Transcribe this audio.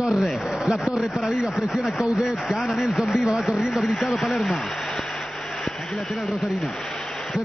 Torre, la torre para Viva, presiona Coudet, gana Nelson Viva, va corriendo habilitado Palermo. Saque lateral Rosarino.